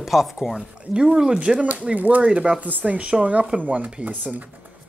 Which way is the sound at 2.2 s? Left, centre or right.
Right.